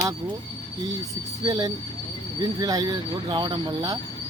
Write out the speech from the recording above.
నాకు ఈ 6 way line greenfield highway road రావడం వల్ల.